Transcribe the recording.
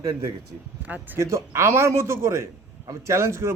দেখেছি। আচ্ছা। কিন্তু আমার মতো করে আমি চ্যালেঞ্জ করে।